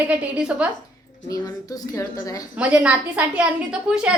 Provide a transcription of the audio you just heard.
का टेडी सोबत? मी म्हणून तूच खेळतो काय? म्हणजे नातीसाठी आणली तर खुश आहे.